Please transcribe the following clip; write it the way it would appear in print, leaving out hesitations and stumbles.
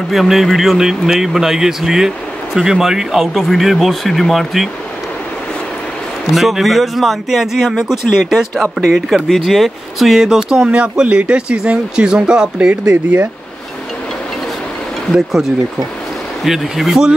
भी हमने ये वीडियो नहीं बनाई है इसलिए क्योंकि हमारी आउट ऑफ इंडिया बहुत सी डिमांड थी। सो व्यूअर्स मांगते हैं जी हमें कुछ लेटेस्ट अपडेट कर दीजिए। सो ये दोस्तों हमने आपको लेटेस्ट चीज़ों का अपडेट दे दिया है। देखो जी देखो, ये देखिए फुल।